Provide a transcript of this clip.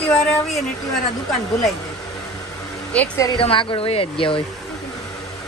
વાર આવીએ ને એટલી વાર આ દુકાન ભૂલાઈ જાય. એક શેરી તમે આગળ હોય જ ગયા હોય.